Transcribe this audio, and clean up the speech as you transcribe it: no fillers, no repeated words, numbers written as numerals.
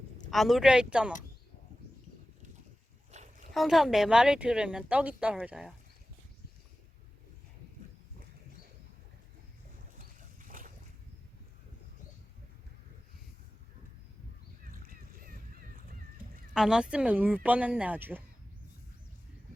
안 오려 했잖아. 항상 내 말을 들으면 떡이 떨어져요. 안 왔으면 울 뻔했네 아주.